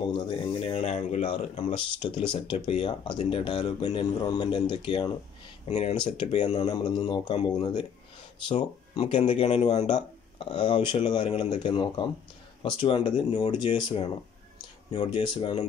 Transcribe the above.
പോകുന്നത് എങ്ങനെയാണ് ആംഗുലാർ നമ്മളെ സിസ്റ്റത്തിൽ സെറ്റപ്പ് ചെയ്യുക, അതിന്റെ ഡെവലപ്മെൻറ്റ് എൻവിറോൺമെൻറ്റ് എന്തൊക്കെയാണ്, എങ്ങനെയാണ് സെറ്റപ്പ് ചെയ്യുക എന്നാണ് നമ്മളിന്ന് നോക്കാൻ പോകുന്നത്. സോ നമുക്ക് എന്തൊക്കെയാണ് അതിന് വേണ്ട ആവശ്യമുള്ള കാര്യങ്ങൾ എന്തൊക്കെയാണെന്ന് നോക്കാം. ഫസ്റ്റ് വേണ്ടത് നോഡ് JS വേണം. Node JS വേണം.